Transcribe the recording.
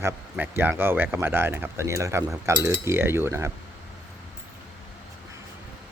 ครับแม็กยางก็แวะเข้ามาได้นะครับ ตอนนี้เราก็ทำการรื้อเกียร์อยู่นะครับ